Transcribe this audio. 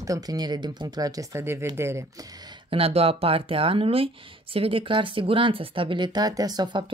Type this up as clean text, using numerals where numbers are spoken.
Împlinire din punctul acesta de vedere. În a doua parte a anului se vede clar siguranța, stabilitatea sau faptul